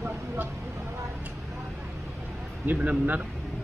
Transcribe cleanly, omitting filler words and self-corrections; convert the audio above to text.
Ini benar-benar.